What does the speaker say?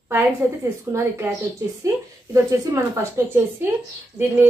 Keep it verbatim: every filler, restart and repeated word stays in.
Points అయితే తీసుకున్నాను. ఈ క్లాత్ వచ్చేసి ఇది వచ్చేసి మనం ఫస్ట్ వచ్చేసి దీన్ని.